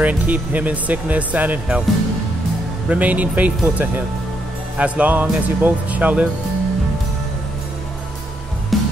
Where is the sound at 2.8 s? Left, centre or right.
Right.